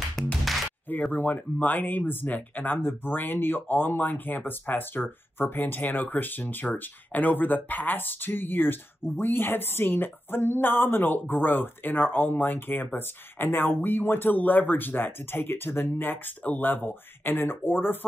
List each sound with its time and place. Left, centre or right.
0.1 s music: centre
1.1 s speech: left